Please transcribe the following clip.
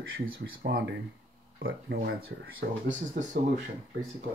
She's responding, but no answer. So this is the solution. Basically,